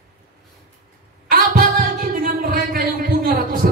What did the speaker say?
Apalagi dengan mereka yang punya ratusan.